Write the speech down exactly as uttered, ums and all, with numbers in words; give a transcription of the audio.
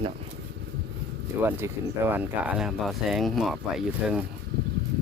เนาะ เดี๋ยววันจะขึ้นไปวันกะแล้วเบาแสงหมอบไว้อยู่เทิง